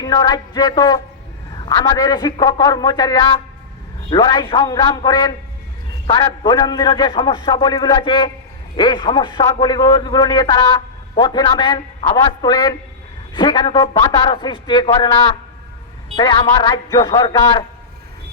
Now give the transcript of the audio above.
রাজ্যে তো আমাদের শিক্ষক কর্মচারীরা লড়াই সংগ্রাম করেন, তারা দৈনন্দিন যে সমস্যাবলীগুলো আছে এই সমস্যাগুলিগুলো নিয়ে তারা পথে নামেন, আওয়াজ তোলেন, সেখানে তো বাধার সৃষ্টি করে না। তাই আমার রাজ্য সরকার।